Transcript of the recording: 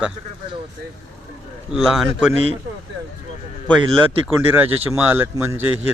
लहानपणी पहिला तिकोंडी राजाचे मालक म्हणजे हे.